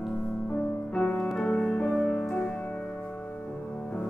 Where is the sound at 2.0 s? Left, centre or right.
Centre.